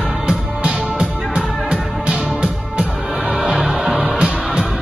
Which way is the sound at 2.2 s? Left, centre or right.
Centre.